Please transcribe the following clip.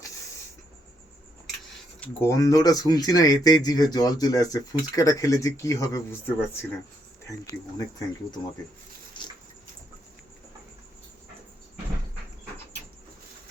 গন্ধটা শুনছি না, এতেই জিভে জল চলে আসছে। ফুচকাটা খেলে যে কি হবে বুঝতে পারছি না। Thank you, অনেক thank you তোমাকে।